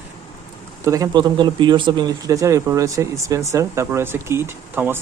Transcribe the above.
তো দেখেন, প্রথম গেল periods of English literature, এরপর রয়েছে স্পেন্সার, তারপর রয়েছে কিড, থমাস।